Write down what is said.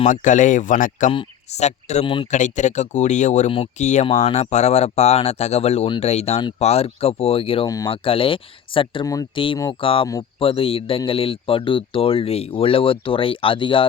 மக்களே வணக்கம். சற்று முன் கிடைத்திருக்கக்கூடிய ஒரு முக்கியமான பரபரப்பான தகவல் ஒன்றை தான் பார்க்க போகிறோம் மக்களே. சற்று முன் திமுக 30 இடங்களில் படு தோல்வி, உளவுத்துறை.